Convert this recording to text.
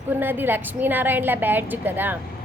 కున్నది లక్ష్మీనారాయణల badge కదా.